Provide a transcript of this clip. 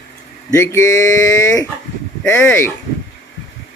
JK. Hey.